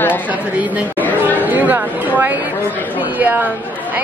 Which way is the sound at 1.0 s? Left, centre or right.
Left.